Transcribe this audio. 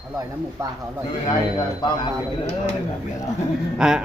อร่อยนะหมูป่าเขาอร่อย ไม่เป็นไรป้ามาไปเลย อ่ะ